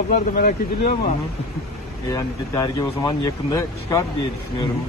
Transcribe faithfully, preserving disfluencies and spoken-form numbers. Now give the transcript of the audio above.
Kitaplar da merak ediliyor ama. Yani de dergi o zaman yakında çıkar diye düşünüyorum.